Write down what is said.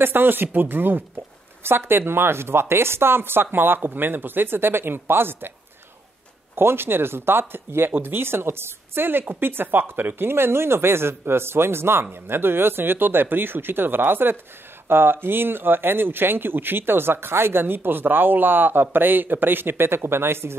Neprestano si pod lupo. Vsak teden imaš dva testa, vsak ima lahko pomembne posledice za tebe in pazite, končni rezultat je odvisen od cele kopice faktorjev, ki nimajo nujno veze s svojim znanjem. Ne? Doživel sem že to, da je prišel učitelj v razred in eni učenki očital, zakaj ga ni pozdravila prejšnji petek ob 11.